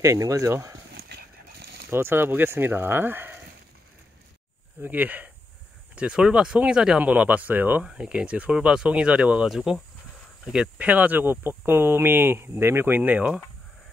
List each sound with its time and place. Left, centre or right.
0.0 s speech: right
1.9 s speech: right
4.8 s speech: right
5.9 s speech: centre
7.8 s speech: centre
9.5 s speech: centre
10.8 s speech: right